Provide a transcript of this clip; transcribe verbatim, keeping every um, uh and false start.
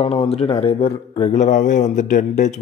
வந்துட்டு நிறைய பேர் ரெகுலராகவே வந்துட்டு என்கரேஜ்.